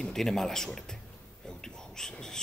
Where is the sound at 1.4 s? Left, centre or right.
Centre.